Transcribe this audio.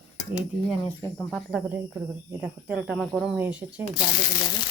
এই দিয়ে আমি আজকে একদম পাতলা করে এই করে করে। এই দেখো তেলটা আমার গরম হয়ে এসেছে। এই যে আলুগুলো আমি।